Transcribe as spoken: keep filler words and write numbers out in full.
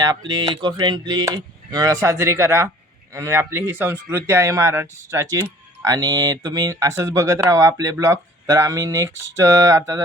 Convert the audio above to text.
आपली eco friendly साजरी करा आणि आपली ही संस्कृती आहे महाराष्ट्राची. आणि तुम्ही असंच बघत राहा आपले ब्लॉग. तर आम्ही नेक्स्ट आता.